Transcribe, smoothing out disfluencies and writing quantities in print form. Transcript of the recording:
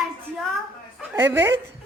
Ya. Evet.